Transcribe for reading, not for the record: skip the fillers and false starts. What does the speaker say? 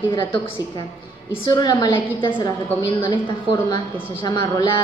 Piedra tóxica, y solo la malaquita se las recomiendo en esta forma, que se llama rolada.